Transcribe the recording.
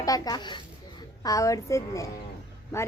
ટકા આવડશે જ ને. મારી.